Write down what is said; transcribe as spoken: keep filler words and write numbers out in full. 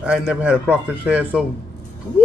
I ain't never had a crawfish head so.